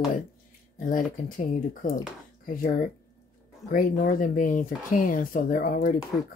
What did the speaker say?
It and let it continue to cook, because your Great Northern beans are canned, so they're already pre-cooked.